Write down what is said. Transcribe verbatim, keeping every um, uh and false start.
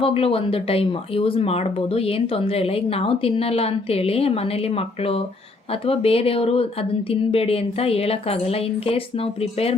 ಯಾವಾಗಲೂ ಒಂದು time use ಮಾಡ್ಬೋದು, ಏನು ತೊಂದರೆ ಇಲ್ಲ. ಈಗ ನಾವು ತಿನ್ನಲ್ಲ ಅಂಥೇಳಿ ಮನೇಲಿ ಮಕ್ಕಳು ಅಥವಾ ಬೇರೆಯವರು ಅದನ್ನು ತಿನ್ನಬೇಡಿ ಅಂತ ಹೇಳೋಕ್ಕಾಗಲ್ಲ. ಇನ್ ಕೇಸ್ ನಾವು ಪ್ರಿಪೇರ್.